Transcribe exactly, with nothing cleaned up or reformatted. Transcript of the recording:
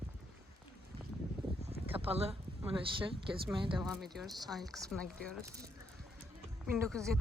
Kapalı Maraş'ı gezmeye devam ediyoruz. Sahil kısmına gidiyoruz. bin dokuz yüz.